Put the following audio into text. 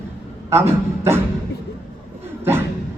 ครับจาก